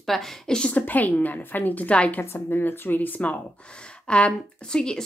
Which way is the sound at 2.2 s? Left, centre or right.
Left.